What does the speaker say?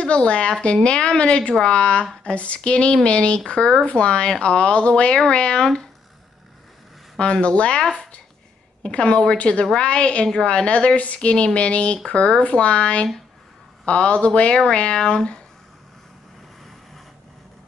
The left, and now I'm going to draw a skinny mini curved line all the way around on the left, and come over to the right and draw another skinny mini curved line all the way around.